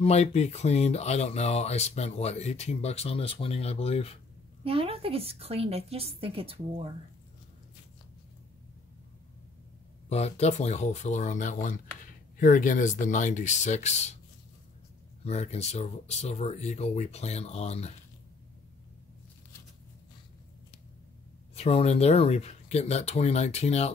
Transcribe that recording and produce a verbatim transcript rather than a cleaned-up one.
Might be cleaned. I don't know. I spent, what, eighteen bucks on this winning, I believe. Yeah, I don't think it's cleaned. I just think it's wore. But definitely a hole filler on that one. Here again is the ninety-six American Silver, Silver Eagle we plan on throwing in there and getting that twenty nineteen out.